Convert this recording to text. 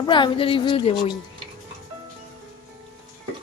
তারপর আমি তো রিভিউ দেবোই।